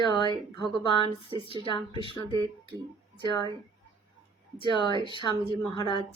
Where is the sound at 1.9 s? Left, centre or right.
Centre.